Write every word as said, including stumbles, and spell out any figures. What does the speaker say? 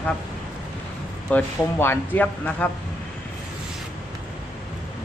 ครับ เปิดคมหวานเจี๊ยบนะครับ